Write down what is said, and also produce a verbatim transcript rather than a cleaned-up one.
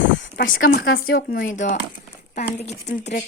Başka makas yok muydu? Ben de gittim direkt.